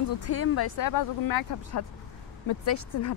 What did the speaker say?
So Themen, weil ich selber so gemerkt habe, ich hatte mit 16 hatte